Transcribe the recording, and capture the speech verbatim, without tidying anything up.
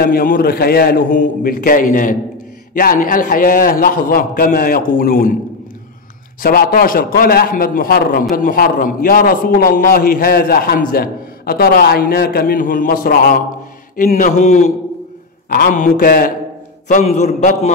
لم يمر خياله بالكائنات، يعني الحياة لحظة كما يقولون. سبعة عشر قال أحمد محرم أحمد محرم يا رسول الله هذا حمزة، أترى عيناك منه المصرع، إنه عمك فانظر بطن.